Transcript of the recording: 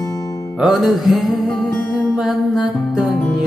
어느 해 만났던.